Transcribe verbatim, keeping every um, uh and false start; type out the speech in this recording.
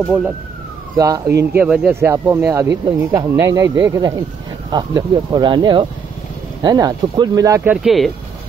बोला तो इनके वजह से आपो में अभी तो इनका हम नए नए देख रहे हैं, आप लोग पुराने हो, है ना। तो कुल मिला करके।